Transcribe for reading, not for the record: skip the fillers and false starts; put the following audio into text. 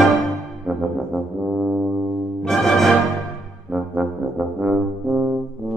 (no speech)